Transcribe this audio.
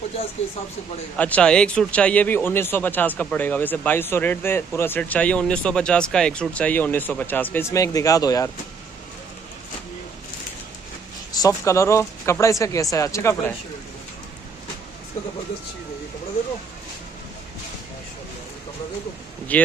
50 के हिसाब से पड़ेगा। अच्छा, एक सूट चाहिए भी 1950 का पड़ेगा। वैसे 2200 रेट दे, पूरा सेट चाहिए 1950 का, एक सूट चाहिए 1950 का। इसमें एक दिखा दो यार, सॉफ्ट कलर हो, कपड़ा इसका कैसा है? अच्छा कपड़ा है इसका, जबरदस्त चीज है ये कपड़ा देखो, माशाअल्लाह, ये कपड़ा देखो। ये।